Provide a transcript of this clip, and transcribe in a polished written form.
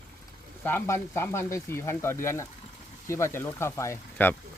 3,000 3,000ไป4,000ต่อเดือนอ่ะคิดว่าจะลดค่าไฟ ครับ